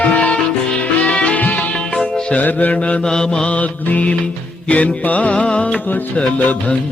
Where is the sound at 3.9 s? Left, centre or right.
Left.